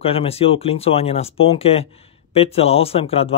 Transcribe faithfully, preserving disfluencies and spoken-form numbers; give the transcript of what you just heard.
Ukážeme silu klincovania na sponke päť celá osem krát.